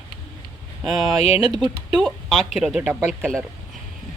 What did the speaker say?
ಎಣೆದ್ಬಿಟ್ಟು ಹಾಕಿರೋದು double colour.